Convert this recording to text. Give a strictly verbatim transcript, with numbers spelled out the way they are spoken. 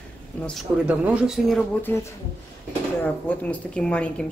У нас в школе давно уже все не работает. Так, вот мы с таким маленьким.